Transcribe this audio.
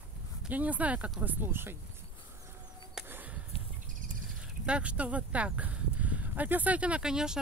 Я не знаю, как вы слушаете. Так что вот так. Обязательно, конечно,